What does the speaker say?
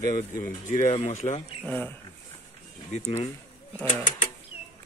জিরা মশলা, হ্যাঁ, বিট নুন। হ্যাঁ।